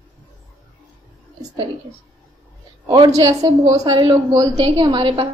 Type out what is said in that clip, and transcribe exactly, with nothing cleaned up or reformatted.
इस तरीके से। और जैसे बहुत सारे लोग बोलते हैं कि हमारे पास।